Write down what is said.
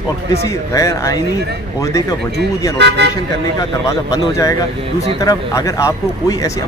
और किसी गैर आइनी ओहदे का वजूद या नोटिफिकेशन करने का दरवाज़ा बंद हो जाएगा। दूसरी तरफ अगर आपको कोई ऐसी।